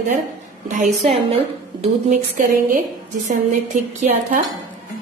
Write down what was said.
अंदर 250 ml दूध mix करेंगे जिसे हमने थिक किया था।